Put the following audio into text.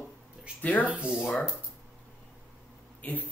There's therefore, if